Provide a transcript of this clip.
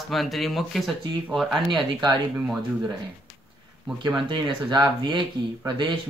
मंत्री, मुख्य सचिव और अन्य अधिकारी भी मौजूद रहे। मुख्यमंत्री ने सुझाव दिए कि प्रदेश।